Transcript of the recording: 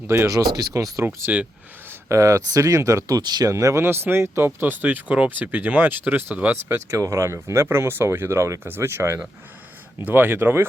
Дає жорсткість конструкції. Циліндр тут ще не виносний, тобто стоїть в коробці, підіймає 425 кг. Не примусова гідравліка, звичайно. Два гідрових.